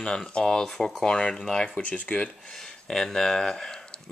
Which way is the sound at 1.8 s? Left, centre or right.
Left.